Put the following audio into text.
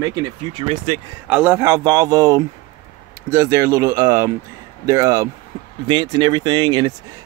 Making it futuristic. I love how Volvo does their little vents and everything, and it's